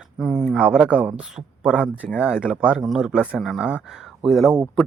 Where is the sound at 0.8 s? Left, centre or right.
Right.